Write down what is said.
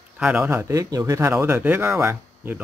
Thay đổi thời tiết, nhiều khi thay đổi thời tiết đó các bạn, nhiệt độ.